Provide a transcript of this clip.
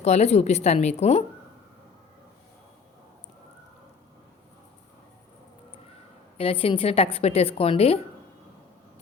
చూపిస్తాను మీకు. ఇలా చిన్న చిన్న టక్స్ పెట్టేసుకోండి.